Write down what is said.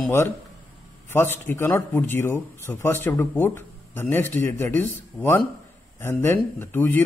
Number, first you cannot put 0, so first you have to put the next digit, that is 1, and then the 2 0.